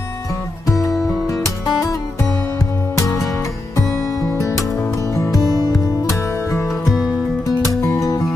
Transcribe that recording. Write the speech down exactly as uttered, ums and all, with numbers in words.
(no speech)